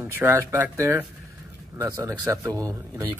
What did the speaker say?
Trash back there, and that's unacceptable. You know, you